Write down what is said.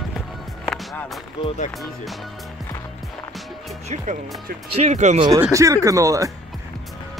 А, ну это было так, easy. Чиркануло. Чиркануло, чиркануло.